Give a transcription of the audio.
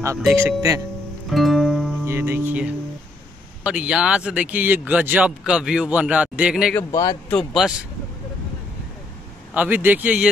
आप देख सकते हैं, ये देखिए। और यहाँ से देखिए ये गजब का व्यू बन रहा है। देखने के बाद तो बस अभी देखिए ये।